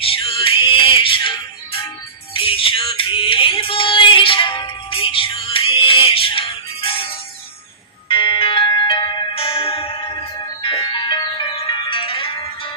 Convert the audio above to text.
এসো এসো এসো হে বৈশাখ, এসো এসো।